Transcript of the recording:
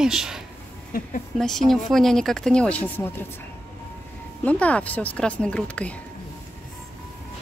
На синем фоне они как-то не очень смотрятся. Ну да, все с красной грудкой.